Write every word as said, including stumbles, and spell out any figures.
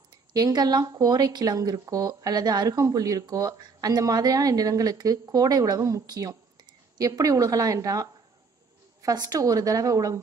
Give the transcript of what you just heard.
எங்கெல்லாம் கோரை கிழங்கு இருக்கோ அல்லது அருகம்புல் இருக்கோ அந்த மாதிரியான நிலங்களுக்கு கோடை உழவு முக்கியம். எப்படி உழுகலாம் என்றால், ஃபஸ்ட்டு ஒரு தடவை உழவு.